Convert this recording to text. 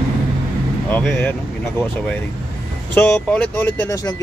Okay, ayan, no? Ginagawa sa wiring. So, paulit-ulit na lang silang.